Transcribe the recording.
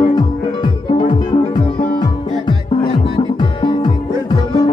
(no speech)